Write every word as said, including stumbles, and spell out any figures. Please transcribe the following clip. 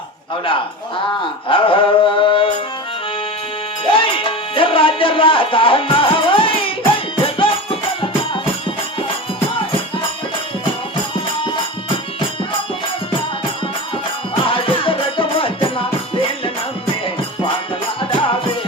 అవునా? ఆ. ఏయ్, జర్రా జర్రా దానావై, ఏయ్, జర్రా ఆ ఎర్రగ వచ్చిన నీళ్ళ నమ్మే మాటలాడావే.